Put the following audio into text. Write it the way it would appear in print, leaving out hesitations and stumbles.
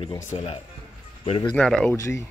Gonna sell out. But if it's not an OG,